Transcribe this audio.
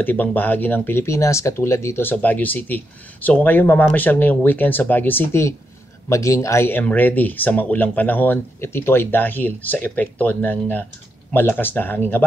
Ibang bahagi ng Pilipinas katulad dito sa Baguio City. So kung kayo mamamasyal ngayong weekend sa Baguio City, maging I am ready sa maulang panahon at ito ay dahil sa epekto ng malakas na hangin.